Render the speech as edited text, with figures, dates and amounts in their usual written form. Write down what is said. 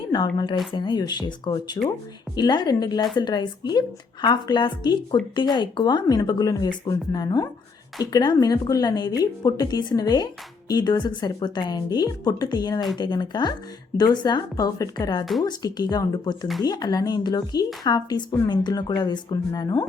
Normal rice అయినా use చేసుకోవచ్చు. ఇలా 2 గ్లాసుల రైస్కి హాఫ్ గ్లాస్కి కొద్దిగా ఎక్కువ మినపగుళ్ళను వేసుకుంటున్నాను. ఇక్కడ మినపగుళ్ళు అనేవి పొట్టు తీసినవే ఈ దోశకు సరిపోతాయండి. పొట్టు తీయనివి అయితే కనుక దోశ పర్ఫెక్ట్గా రాదు, స్టిక్కీగా ఉండిపోతుంది. అలానే ఇందులోకి half tea spoon మెంతులను కూడా వేసుకుంటున్నాను.